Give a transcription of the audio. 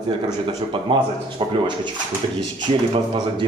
Теперь, короче, это все подмазать, шпаклевочкой чуть-чуть, вот такие щели позаделать.